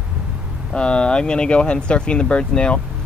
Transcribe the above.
I'm going to go ahead and start feeding the birds now.